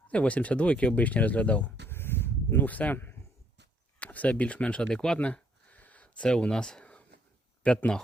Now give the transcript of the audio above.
Я 82 обичні розглядав. Ну, все більш-менш адекватне. Це у нас п'ятнах.